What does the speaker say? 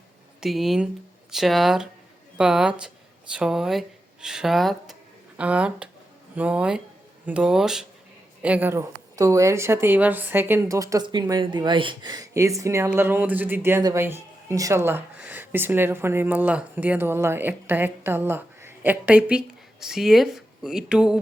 3, 4, 5, 6, 7, 8, 9, 10, 11। তো এর সাথে এবার সেকেন্ড 10টা স্পিন মাইরে দিই ভাই। এই স্পিনে আল্লাহর রহমতে যদি দেয়া দেয় ভাই, ইনশাল্লাহ। বিসমিল্লাহির রহমানির রহিম। আল্লাহ দিয়া দাও আল্লাহ, একটা একটা আল্লাহ, একটাই পিক সিএফ একটু।